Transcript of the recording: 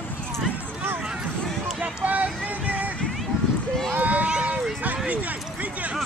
Got 5 minutes.